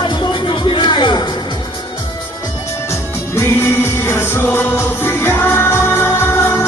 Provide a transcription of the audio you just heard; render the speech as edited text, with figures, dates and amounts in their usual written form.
Mia Sofia.